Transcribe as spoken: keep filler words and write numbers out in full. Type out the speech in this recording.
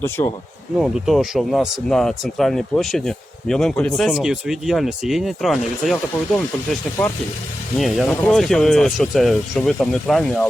До чого? Ну, до того, що в нас на центральній площаді ялинку посунули. Поліцейські у своїй діяльності є нейтральні від заяв та повідомлень політичних партій. Та Ні, я не громадських організацій. проти, що це, що ви там нейтральні, але.